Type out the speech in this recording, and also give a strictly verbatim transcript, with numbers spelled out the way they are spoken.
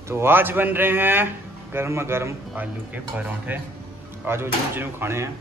तो आज बन रहे हैं गर्मा गर्म आलू के पराठे। आज वो जिन जिन खाने हैं।